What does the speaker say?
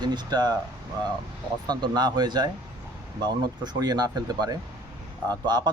জিনিসটা হস্তান্তর না হয়ে যায় বা অন্যত্র সরিয়ে না ফেলতে পারে। তো আপাতত।